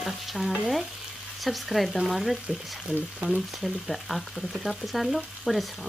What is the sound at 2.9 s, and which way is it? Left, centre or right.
Frying, right.